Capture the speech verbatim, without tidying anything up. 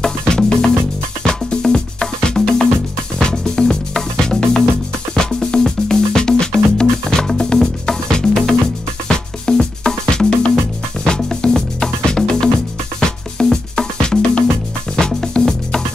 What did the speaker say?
(no speech)